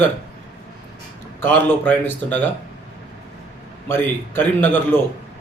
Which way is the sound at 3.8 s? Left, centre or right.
Centre.